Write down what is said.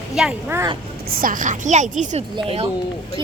ใหญ่มาก สาขาที่ใหญ่ที่สุดแล้ว ไปดู ที่